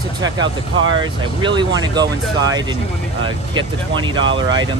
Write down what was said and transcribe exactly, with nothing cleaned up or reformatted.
To check out the cars. I really want to go inside and uh, get the twenty dollar item.